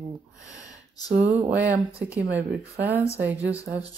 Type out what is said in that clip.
So while I'm taking my breakfast, I just have